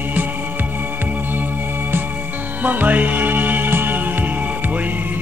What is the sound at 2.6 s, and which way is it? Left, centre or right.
Music, right.